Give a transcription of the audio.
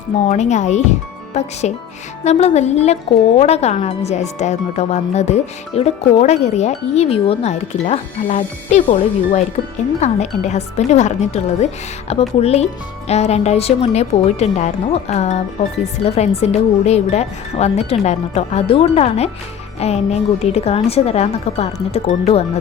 Morning ആയി. പക്ഷേ നമ്മൾ നല്ല കോട കാണാമെന്ന് വിചാരിച്ചിട്ടായിരുന്നു കേട്ടോ വന്നത്. ഇവിടെ കോട കയറിയ ഈ വ്യൂ ഒന്നും ആയിരിക്കില്ല, നല്ല അടിപൊളി വ്യൂ ആയിരിക്കും എന്നാണ് എന്റെ ഹസ്ബൻഡ് പറഞ്ഞിട്ടുള്ളത്. അപ്പോൾ പുള്ളി രണ്ടാഴ്ച മുന്നേ പോയിട്ടുണ്ടായിരുന്നു, ഓഫീസിലെ ഫ്രണ്ട്സിന്റെ കൂടെ ഇവിടെ വന്നിട്ടുണ്ടായിരുന്നു കേട്ടോ. അതുകൊണ്ടാണ് എന്നെയും കൂട്ടിയിട്ട് കാണിച്ചു തരാമെന്നൊക്കെ പറഞ്ഞിട്ട് കൊണ്ടുവന്നത്.